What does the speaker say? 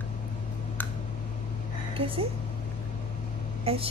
कैसे?